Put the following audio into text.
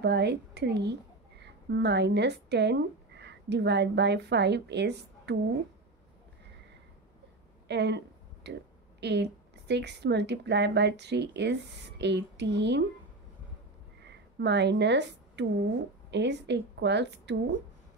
By 3 minus 10 divided by 5 is 2, and 8 6 multiplied by 3 is 18 minus 2 is equals to.